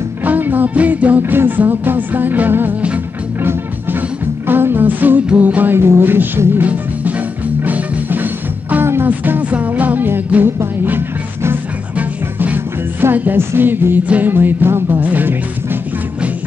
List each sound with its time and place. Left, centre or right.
0.2 s music: right
4.5 s music: right
12.0 s music: right